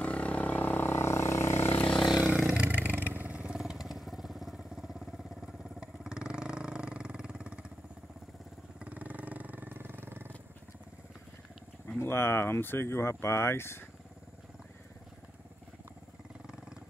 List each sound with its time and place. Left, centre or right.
0.0 s vehicle: centre; by 1.7 s left
2.2 s vehicle: centre
3.3 s vehicle: centre
8.7 s vehicle: right
12.0 s speech: left